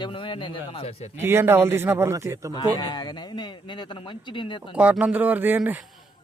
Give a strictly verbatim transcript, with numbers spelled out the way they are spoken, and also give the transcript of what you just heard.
తీయండి, ఎవరు తీసినా పర్లేదు. నేను ఇతను మంచి నేను కోటనందుల వారు తీయండి.